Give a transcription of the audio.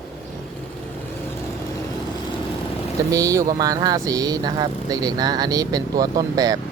จะมีอยู่ประมาณ 5 สีนะครับ เด็กๆนะ อันนี้เป็นตัวต้นแบบ